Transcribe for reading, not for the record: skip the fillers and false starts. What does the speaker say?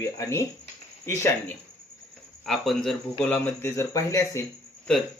आणि ईशान्य. आपण जर भूगोलामध्ये जर पाहिले असेल तर.